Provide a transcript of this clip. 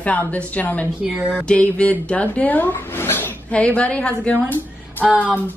Found this gentleman here, David Dugdale. Hey buddy, how's it going?